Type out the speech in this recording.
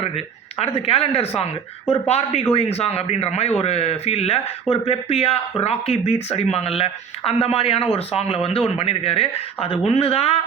இருக்குது. அடுத்து calendar song, ஒரு party going song அப்படின்ற மாதிரி ஒரு ஃபீலில் ஒரு பெப்பியாக ராக்கி பீட்ஸ் அப்படிம்பாங்கல்ல, அந்த மாதிரியான ஒரு சாங்கில் வந்து ஒன்று பண்ணியிருக்காரு. அது ஒன்று தான்.